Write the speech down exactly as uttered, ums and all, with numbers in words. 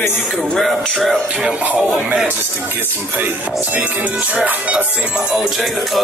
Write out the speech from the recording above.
You can rap, trap, pimp, hoe a man just to get some pay. Speaking of trap, I seen my O J the other.